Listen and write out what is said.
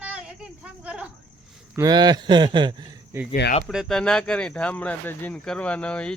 યકીન ઠામ કરો. એ કે આપણે તો ના કરી, ઠામણા તો જીન કરવાના હોય.